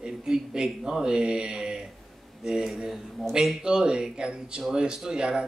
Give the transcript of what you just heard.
El clickbait, ¿no? Del momento de que ha dicho esto y ahora.